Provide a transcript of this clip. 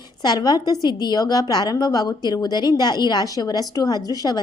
ಸರ್ವಾರ್ಥ ಸಿದ್ಧಿ ಯೋಗ ಪ್ರಾರಂಭವಾಗುತ್ತಿರುವುದರಿಂದ ಈ ರಾಶಿಯವರಷ್ಟು ಅದೃಷ್ಟವಂತ.